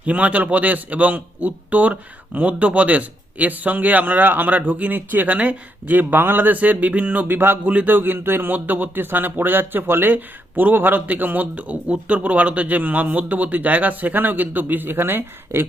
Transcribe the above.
হিমাচল প্রদেশ এবং উত্তর মধ্যপ্রদেশ। এর সঙ্গে আমরা ঢুকিয়ে নিচ্ছি এখানে যে বাংলাদেশের বিভিন্ন বিভাগগুলিতেও কিন্তু এর মধ্যবর্তী স্থানে পড়ে যাচ্ছে। ফলে পূর্ব ভারত থেকে উত্তর পূর্ব ভারতের যে মধ্যবর্তী জায়গা, সেখানেও কিন্তু এখানে এই